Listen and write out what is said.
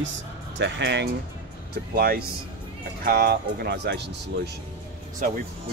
To hang, to place a car organisation solution. So we've